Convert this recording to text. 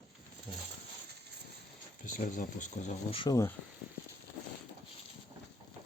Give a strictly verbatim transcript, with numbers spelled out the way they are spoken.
Так. Після запуску заглушили.